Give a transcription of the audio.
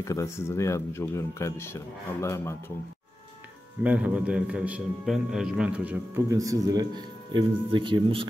Kadar sizlere yardımcı oluyorum kardeşlerim. Allah'a emanet olun. Merhaba değerli kardeşlerim. Ben Ercüment Hoca. Bugün sizlere evinizdeki muska